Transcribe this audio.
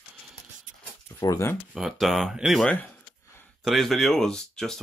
before then. But anyway, today's video was just